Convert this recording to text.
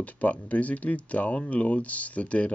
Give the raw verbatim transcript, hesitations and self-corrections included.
Button basically downloads the data.